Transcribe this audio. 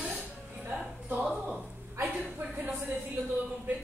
Quitar. Todo. Ay, que porque no sé decirlo todo completo.